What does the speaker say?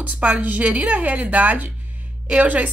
Para digerir a realidade, eu já